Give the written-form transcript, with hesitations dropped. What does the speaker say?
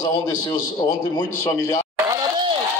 Onde muitos familiares.